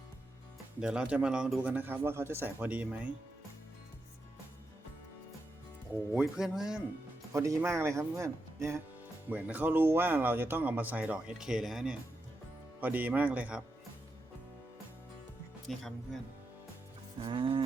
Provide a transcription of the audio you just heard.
เดี๋ยวเราจะมาลองดูกันนะครับ ว่าเขาจะใส่พอดีไหม โอ้ยเพื่อนเพื่อนพอดีมากเลยครับเพื่อนเนี่ยเหมือนเขารู้ว่าเราจะต้องเอามาใส่ดอก HK เลยฮะเนี่ย พอดีมากเลยครับ นี่ครับเพื่อน